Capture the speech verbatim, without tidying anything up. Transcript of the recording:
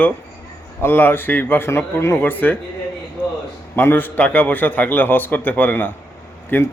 আল্লাহ সেই বাসনা পূর্ণ করছে। মানুষ টাকা পয়সা থাকলে হজ করতে পারে না, কিন্তু।